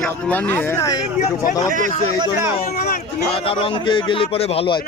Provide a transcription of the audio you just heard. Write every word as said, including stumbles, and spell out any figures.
তোলা নিয়ে একটু কথাবার্তা হয়েছে, এই জন্য টাকার অঙ্কে গেলে পরে ভালো হয়।